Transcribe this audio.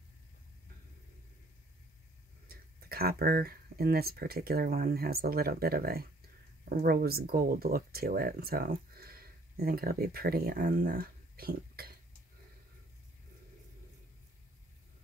The copper in this particular one has a little bit of a rose gold look to it, so I think it'll be pretty on the pink.